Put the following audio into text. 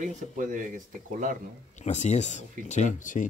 Se puede colar, ¿no? Así es, sí.